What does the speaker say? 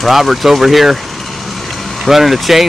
Robert's over here running the chain.